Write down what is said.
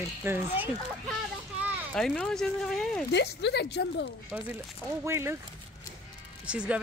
They don't have a head. I know, she doesn't have a head. This looks like Jumbo. Oh, wait, look. She's grabbing.